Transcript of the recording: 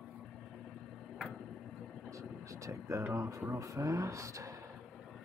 So just take that off real fast.